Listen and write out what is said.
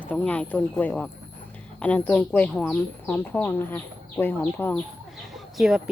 ต้องย้ายต้นกล้วยออก อันนั้นต้นกล้วยหอมหอมทองนะคะ กล้วยหอมทอง คิดว่า